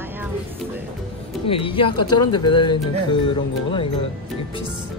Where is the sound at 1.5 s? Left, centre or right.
Centre.